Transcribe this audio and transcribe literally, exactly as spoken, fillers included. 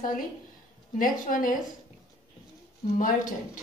Next one is merchant.